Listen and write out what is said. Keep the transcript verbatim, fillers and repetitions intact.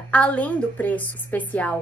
Além do preço especial.